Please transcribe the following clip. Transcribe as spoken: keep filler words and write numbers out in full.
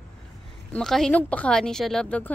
Makahinog pa ka ni siya, love. Daghan.